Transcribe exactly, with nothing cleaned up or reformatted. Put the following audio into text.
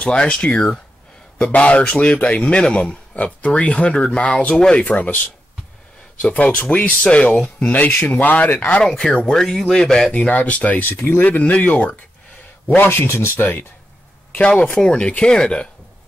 Last year, the buyers lived a minimum of three hundred miles away from us. So, folks, we sell nationwide, and I don't care where you live at in the United States. If you live in New York, Washington State, California, Canada,